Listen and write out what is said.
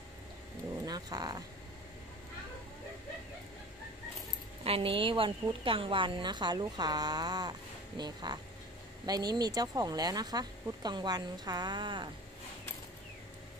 ดูนะคะ อันนี้วันพุธกลางวันนะคะ ลูกค้านี่ค่ะ ใบนี้มีเจ้าของแล้วนะคะ พุธกลางวันค่ะ